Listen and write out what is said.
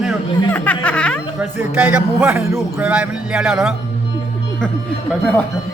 ข่อยซื้อไก่กับหมูมาให้ลูกข่อยไปมันแล้วแล้วเนาะ ข่อยไม่ว่า